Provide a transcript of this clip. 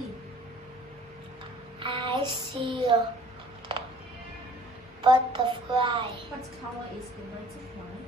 I see a butterfly. What color is the butterfly?